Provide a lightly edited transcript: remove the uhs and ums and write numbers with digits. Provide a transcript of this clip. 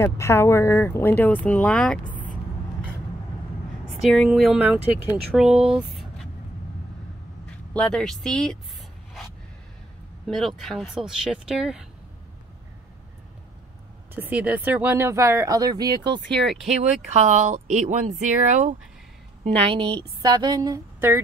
Have power windows and locks, steering wheel mounted controls, leather seats, middle console shifter. To see this or one of our other vehicles here at Kaywood, call 810-987-30.